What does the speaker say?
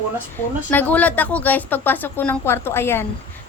Punas-punas. Nagulat ako guys, pagpasok ko ng kwarto, ayan.